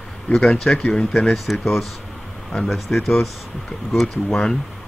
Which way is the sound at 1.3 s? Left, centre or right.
Centre.